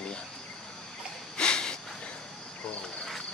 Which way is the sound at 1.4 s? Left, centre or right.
Left.